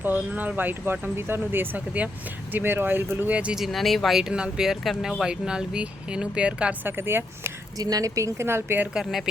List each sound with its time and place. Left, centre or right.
0.0 s speech: right
3.3 s speech: centre
3.6 s speech: centre
6.8 s speech: right
7.8 s speech: right
9.0 s speech: centre